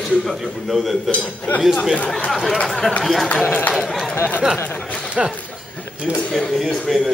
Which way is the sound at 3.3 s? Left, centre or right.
Left.